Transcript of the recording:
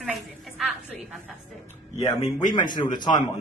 Amazing. It's absolutely fantastic. Yeah, I mean, we mention all the time on